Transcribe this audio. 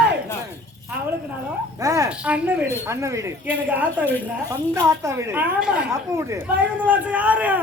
அவளுக்கு நாளும் அண்ணன் வீடு. அண்ணன் வீடு. எனக்கு ஆத்தா வீடுடா. சொந்த ஆத்தா வீடு. ஆமா. அப்ப வீடு. வைகுந்த வாசம் யாரு?